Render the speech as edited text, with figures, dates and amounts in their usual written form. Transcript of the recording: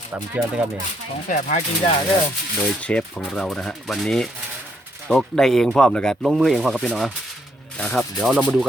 ตำเครื่องนะครับนี่ ของแสบหากินยากเด้อ โดยเชฟของเรานะฮะวันนี้ ตกได้เองพร้อมนะครับลงมือเองพร้อมครับพี่น้อง นะครับ เดี๋ยวเรามาดู